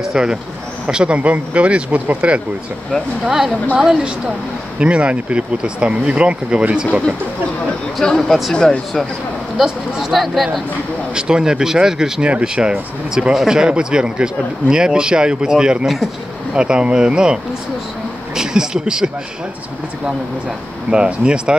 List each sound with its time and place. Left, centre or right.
0.0 s speech: centre
0.8 s speech: right
3.3 s speech: centre
4.7 s speech: right
8.0 s speech: centre
9.6 s speech: centre
11.1 s speech: centre
20.9 s speech: centre